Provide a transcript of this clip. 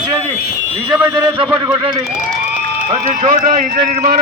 నిజమైతేనే చప్పట్లు కొట్టండి. ప్రతి చోట ఇంటి నిర్మాణం.